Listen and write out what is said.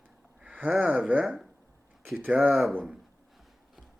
Hâze kitabun.